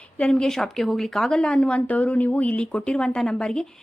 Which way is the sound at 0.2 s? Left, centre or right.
Left.